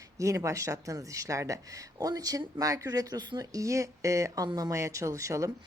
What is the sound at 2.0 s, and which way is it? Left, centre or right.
Speech, right.